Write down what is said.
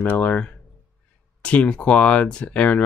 Miller. Team quads, Aaron.